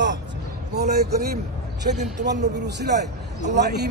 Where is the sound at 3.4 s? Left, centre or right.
Right.